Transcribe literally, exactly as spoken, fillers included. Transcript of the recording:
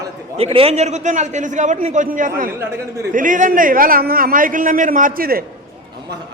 ఇక్కడ ఏం జరుగుతుందో నాకు తెలుసు కాబట్టి నేను క్వశ్చన్ చేస్తున్నాను. అడగండి మీరు. తెలియదండి, ఈవేళ అమ్మ- అమాయకులనే మీరు మార్చేది. అమ్మ.